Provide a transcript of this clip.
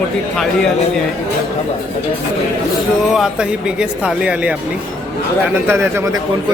मोठी थाळी आलेली आहे. सो आता ही बिगेस्ट थाळी आली आपली. त्यानंतर त्याच्यामध्ये कोणकोणते